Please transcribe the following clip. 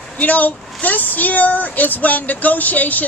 You know, this year is when negotiations